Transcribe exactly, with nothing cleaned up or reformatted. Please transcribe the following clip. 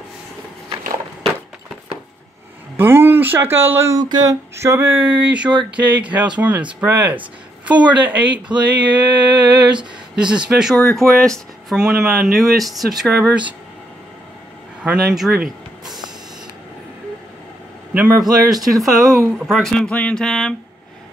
Boom shakalaka, strawberry shortcake, housewarming surprise. Four to eight players. This is a special request from one of my newest subscribers. Her name's Ruby. Number of players two to four. Approximate playing time.